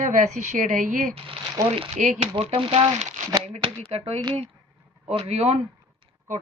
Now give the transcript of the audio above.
वैसी शेड है ये। और एक ही बॉटम का 2.5 मीटर की कट होएगी और रियोन।